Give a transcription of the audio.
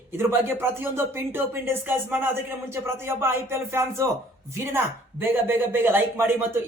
ಇದ್ರ ಬಗ್ಗೆ ಪ್ರತಿಯೊಂದು pin to pin discuss ಮಾಡೋಣ. ಅದಕ್ಕೆ ಮುಂಚೆ ಪ್ರತಿಯೊಬ್ಬ IPL fans ವಿಡಿಯೋನ ಬೇಗ ಬೇಗ ಬೇಗ ಲೈಕ್ ಮಾಡಿ ಮತ್ತು.